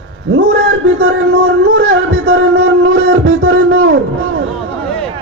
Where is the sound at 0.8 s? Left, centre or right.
Right.